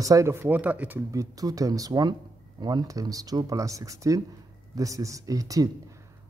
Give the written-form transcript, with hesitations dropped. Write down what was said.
Side of water, it will be 2 times 1, 1 times 2 plus 16. This is 18.